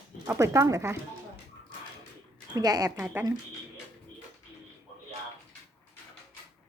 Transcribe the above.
เอาเปิดกล้องเหรอคะ คุณยายแอบถ่ายแป๊บนึง